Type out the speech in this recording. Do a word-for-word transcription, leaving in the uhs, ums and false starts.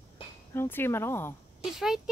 I don't see him at all. He's right